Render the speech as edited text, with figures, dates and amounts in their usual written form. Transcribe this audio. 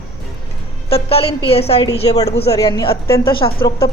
तत्कालीन PSI DJ Badgujar यांनी अत्यंत शास्त्रोक्त.